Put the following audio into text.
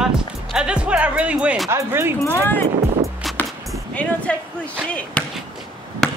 At this point, I really win. I really Come on. Ain't no technically shit.